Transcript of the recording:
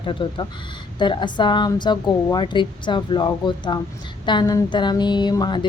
होतं. तर असा आमचा गोवा ट्रिपचा व्लॉग होता. त्यानंतर आम्ही महादेव.